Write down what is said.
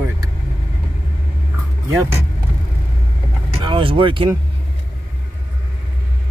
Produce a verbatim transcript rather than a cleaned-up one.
Work. Yep. Now it's working.